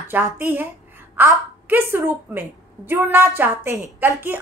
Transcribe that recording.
चाहती है, आप किस रूप में जुड़ना चाहते हैं कल्कि।